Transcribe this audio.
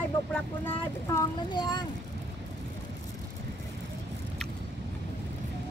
Bột lọc của này, bích hòn lên đi ăn.